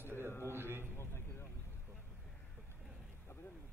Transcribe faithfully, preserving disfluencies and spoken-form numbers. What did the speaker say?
Installé à Baugé.